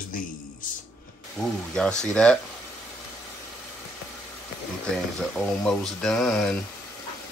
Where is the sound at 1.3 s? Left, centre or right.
Centre.